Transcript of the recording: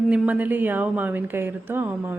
ನಿಮ್ಮ ಮನೇಲಿ ಯಾವ ಮಾವಿನಕಾಯಿ ಇರುತ್ತೋ ಆ ಮಾವಿನ.